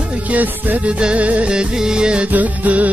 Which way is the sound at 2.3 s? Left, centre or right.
Right.